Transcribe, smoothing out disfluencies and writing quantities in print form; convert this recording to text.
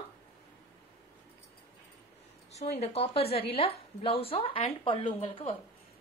So இந்த copper ஜரியில் பிளவுஸும் and பல்லு உங்களுக்கு வரும்.